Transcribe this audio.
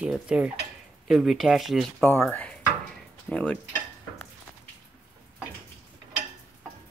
See up there, it would be attached to this bar, and it would.